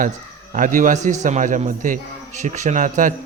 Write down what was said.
आज आदिवासी समाजामध्ये शिक्षणाचा.